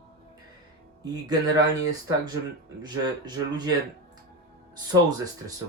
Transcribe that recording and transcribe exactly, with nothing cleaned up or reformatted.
I generalnie jest tak, że, że, że ludzie są zestresowani.